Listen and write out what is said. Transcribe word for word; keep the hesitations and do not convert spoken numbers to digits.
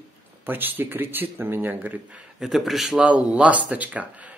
Почти кричит на меня, говорит, это пришла ласточка.